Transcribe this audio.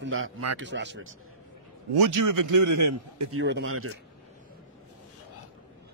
From that, Marcus Rashford. Would you have included him if you were the manager?